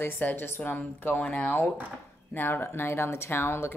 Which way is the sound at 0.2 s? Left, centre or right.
Left.